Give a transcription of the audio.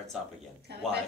Up again. Why?